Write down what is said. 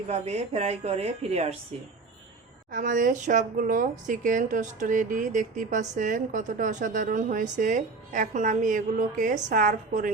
এভাবে ফ্রাই করে ফিরে আসছি। আমাদের সবগুলো chicken toast ready, দেখতেই পাচ্ছেন কতটা অসাধারণ হয়েছে। এখন আমি এগুলোকে সার্ভ করে।